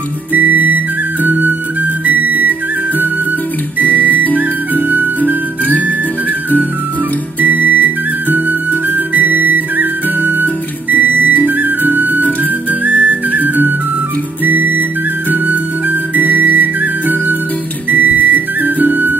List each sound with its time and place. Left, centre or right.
0.3 s flute: right
3.8 s music: right
7.3 s music: right
12.8 s whistle: right
14.4 s music: right